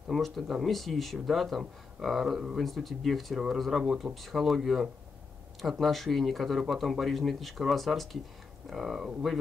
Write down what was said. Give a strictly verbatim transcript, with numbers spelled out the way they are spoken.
Потому что там Мясищев, да, там в институте Бехтерева разработал психологию отношений, которую потом Борис Дмитриевич Карвасарский вывел.